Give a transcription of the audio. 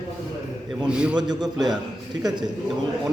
এবং নির্ভরযোগ্য প্লেয়ার, ঠিক আছে, এবং।